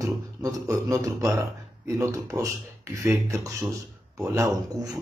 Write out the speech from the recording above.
Notre parent et notre proche qui fait quelque chose, bon, là on couvre.